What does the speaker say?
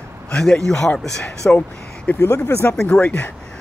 that you harvest. So if you're looking for something great,